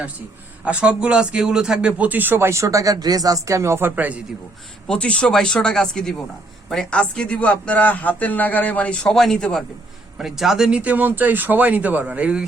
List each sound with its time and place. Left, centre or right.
0.6 s speech: centre
4.9 s a man's voice: centre
10.2 s speech: centre